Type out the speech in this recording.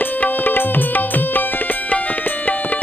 (no speech)